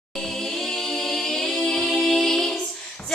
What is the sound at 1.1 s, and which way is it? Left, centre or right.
Music, centre.